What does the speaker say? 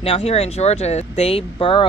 Now here in Georgia, they burrow.